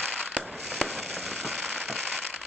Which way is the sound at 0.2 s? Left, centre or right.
Right.